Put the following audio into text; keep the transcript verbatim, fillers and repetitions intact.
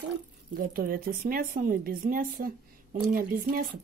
Готовят и с мясом, и без мяса. У меня без мяса.